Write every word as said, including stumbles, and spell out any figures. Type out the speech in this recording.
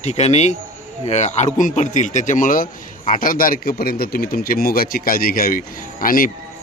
ठिकाणी अ, अडकून पडतील. त्याच्यामुळं अठरा तारखेपर्यंत तुम्ही तुमच्या मुगाची काळजी घ्यावी आणि.